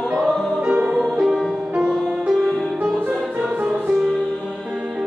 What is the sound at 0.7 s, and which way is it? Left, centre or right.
Music, right.